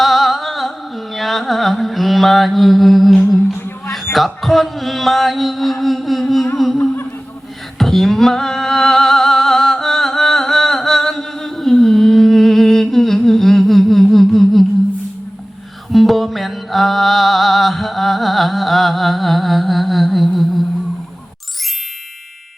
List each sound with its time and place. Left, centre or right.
0.0 s carnatic music: centre
4.1 s music: centre
7.8 s music: centre
15.9 s music: centre